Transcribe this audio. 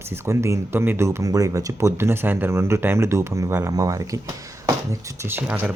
తీసుకొని దీంతో మీరు ధూపం కూడా ఇవ్వచ్చు. పొద్దున్న సాయంత్రం 2 టైంలు ధూపం ఇవ్వాలి అమ్మవారికి. నెక్స్ట్ వచ్చేసి.